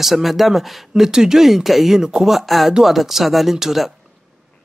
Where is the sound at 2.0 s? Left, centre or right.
Centre.